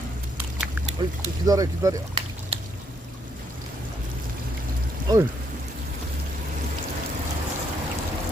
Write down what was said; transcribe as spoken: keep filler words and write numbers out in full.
어이, 기다려, 기다려. 어휴.